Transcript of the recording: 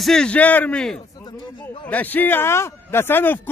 This is Jeremy, the Shia, the son of.